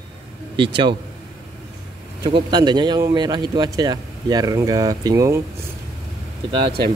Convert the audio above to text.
Hijau. Cukup tandanya yang merah itu aja ya, biar nggak bingung. Kita.